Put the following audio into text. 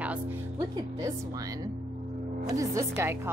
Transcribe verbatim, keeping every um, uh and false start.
House. Look at this one. What is this guy called?